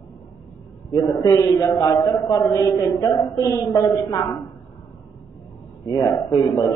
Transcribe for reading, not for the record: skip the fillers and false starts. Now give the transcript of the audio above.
វាទៅទេយ៉ាងដល់ចឹង គាត់លាយទៅចឹង 20000 ឆ្នាំនេះ 20000។